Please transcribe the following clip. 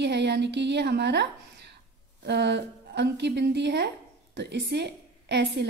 है, यानी कि ये हमारा अंक की बिंदी है, तो इसे ऐसे।